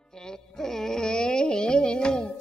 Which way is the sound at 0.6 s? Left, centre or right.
Centre.